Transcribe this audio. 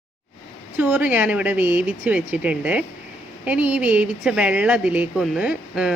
ചോറ് ഞാനിവിടെ വേവിച്ച് വെച്ചിട്ടുണ്ട്. ഇനി ഈ വേവിച്ച വെള്ളം അതിലേക്കൊന്ന്